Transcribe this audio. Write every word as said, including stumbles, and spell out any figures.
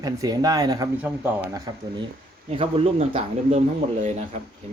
แผ่นเสียงได้นะครับ มีช่องต่อนะครับ ตัวนี้นี่ครับ volume ต่างๆเดิมๆทั้งหมดเลยนะครับเห็น